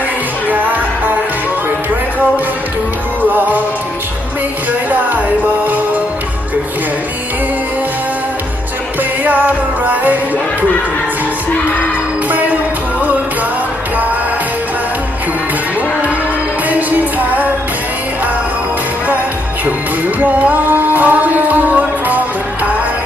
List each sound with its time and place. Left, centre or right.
0.4 s music: right
3.2 s music: right
4.9 s music: right
9.2 s music: right
12.3 s music: right
16.6 s music: right
20.1 s music: right